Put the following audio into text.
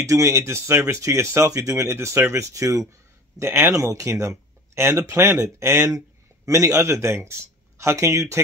You're doing a disservice to yourself. You're doing a disservice to the animal kingdom and the planet and many other things. How can you take